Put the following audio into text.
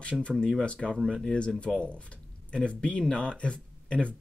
From the U.S. government is involved. And if